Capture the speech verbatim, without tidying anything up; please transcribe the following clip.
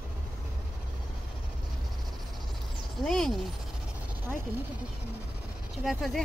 Lene. Ai, tem muito bichinho. A gente vai fazer.